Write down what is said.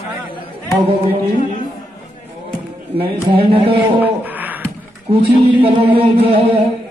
फगो की टीम। नए शहर ने तो कुछ ही पलों में जो है।